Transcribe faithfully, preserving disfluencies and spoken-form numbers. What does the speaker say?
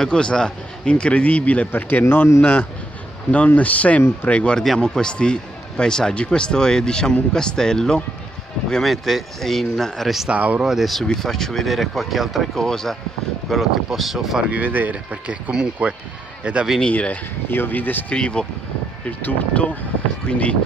Una cosa incredibile, perché non, non sempre guardiamo questi paesaggi. Questo è, diciamo, un castello, ovviamente è in restauro. Adesso vi faccio vedere qualche altra cosa, quello che posso farvi vedere, perché comunque è da venire. Io vi descrivo il tutto, quindi.